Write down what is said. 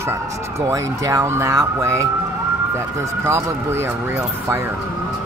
Trucks going down that way, that there's probably a real fire.